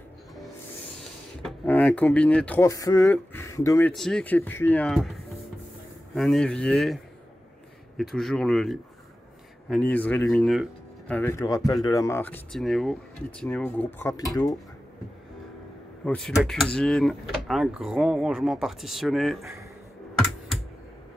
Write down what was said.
Un combiné trois feux Dometic et puis un évier et toujours le lit. Un liseré lumineux avec le rappel de la marque Itineo, Itineo Groupe Rapido. Au-dessus de la cuisine, un grand rangement partitionné.